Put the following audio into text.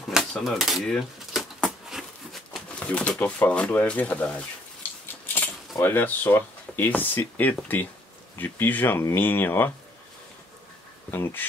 Começando a ver que o que eu tô falando é verdade. Olha só esse ET de pijaminha, ó.